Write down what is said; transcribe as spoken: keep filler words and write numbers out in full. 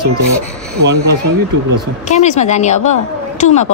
वान क्लासमा कि टू क्लासमा? क्याम्ब्रिजमा जाने अब टूमा।